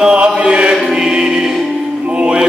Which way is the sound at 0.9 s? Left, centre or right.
Centre.